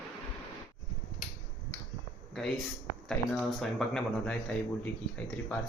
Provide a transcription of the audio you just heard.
गाईस, ताईनं स्वयंपाक नाही बनवला आहे. ताई बोलली की काहीतरी पार्सल.